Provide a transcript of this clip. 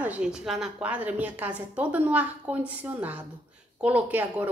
Gente, lá na quadra, minha casa é toda no ar-condicionado. Coloquei agora